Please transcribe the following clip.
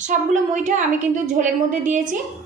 সবগুলো মুইঠা আমি কিন্তু ঝোলের মধ্যে দিয়েছি।